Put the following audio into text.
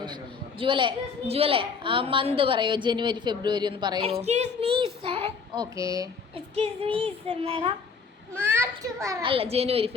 ജുവലെ, ജുവലെ, ആ മന്ത് പറയോ? ജനുവരി, ഫെബ്രുവരി ഒന്ന് പറയോ? Excuse me, sir. Okay. Excuse me, sir, madam. March പറ. അല്ല, ജനുവരി.